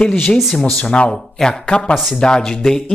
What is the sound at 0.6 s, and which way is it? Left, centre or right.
Speech, centre.